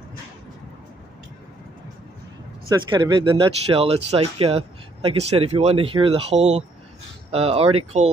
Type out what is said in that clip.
So that's kind of it in a nutshell. It's like I said, if you want to hear the whole article